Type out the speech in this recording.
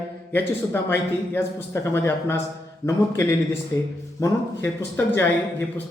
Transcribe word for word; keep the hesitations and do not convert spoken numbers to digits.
याचीसुद्धा माहिती याच पुस्तकामध्ये आपणास नमूद केलेली दिसते. म्हणून हे पुस्तक जे आहे हे पुस्तक.